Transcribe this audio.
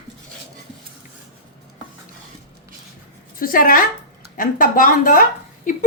చూసారా ఎంత బాగుందో. ఇప్పుడు.